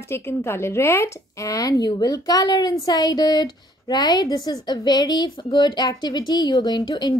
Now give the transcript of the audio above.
Taken Colourette and you will color inside it, right? This is a very good activity you are going to enjoy.